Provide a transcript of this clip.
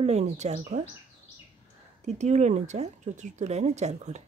লাইনে 4 ঘর, তৃতীয় লাইনে 4, চতুর্থ লাইনে 4 ঘর।